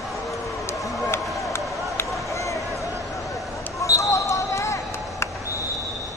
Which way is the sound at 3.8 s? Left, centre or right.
Left.